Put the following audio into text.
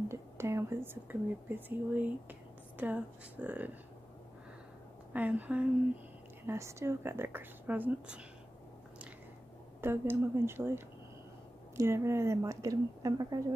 It down because it's gonna be a busy week and stuff, so I am home and I still got their Christmas presents. They'll get them eventually. You never know, they might get them at my graduation.